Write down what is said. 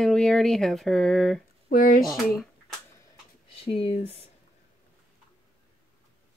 And we already have her. Where is she? She's...